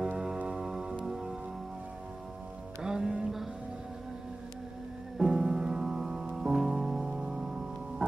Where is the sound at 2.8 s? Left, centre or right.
Centre.